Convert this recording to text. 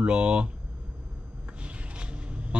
Lọ.